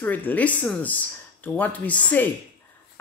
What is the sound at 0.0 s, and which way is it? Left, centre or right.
Speech, left.